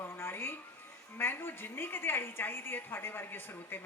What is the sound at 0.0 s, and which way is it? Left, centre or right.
Music, left.